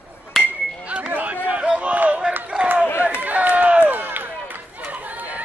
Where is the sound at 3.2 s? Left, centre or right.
Right.